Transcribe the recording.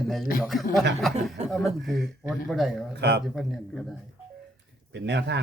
ให้อยู่ดอก ถ้ามันคืออดบ่ได้ว่า ครับ สิบ่เน้นก็ได้ เป็นแนวทาง